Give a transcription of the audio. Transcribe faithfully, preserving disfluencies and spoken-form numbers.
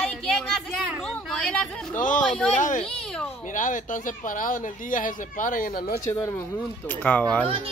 ¿Y quién hace su rumbo? Él hace su rumbo, yo el mío. Mira, están separados, en el día se separan y en la noche duermen juntos. Cabal.